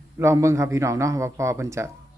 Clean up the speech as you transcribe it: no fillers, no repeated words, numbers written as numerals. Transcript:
ลองเบิ่งครับพี่น้องเนาะว่าพ่อเพิ่นจะ